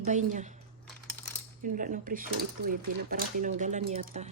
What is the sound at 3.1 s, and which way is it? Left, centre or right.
A woman's voice, right.